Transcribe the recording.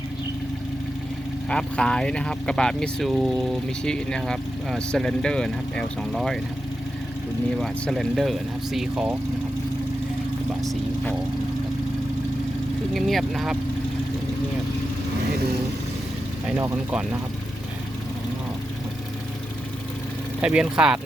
ครับขายนะครับกระบะมิซูบิชินะครับสเลนเดอร์นะครับ L 200นะครับ รุ่นนี้ว่าสเลนเดอร์นะครับสีคอนะครับ กระบะสีคอนะครับ คือเงียบๆนะครับ เงียบๆให้ดู ภายนอกกันก่อนนะครับ ภายนอกนะครับ ทะเบียนขาด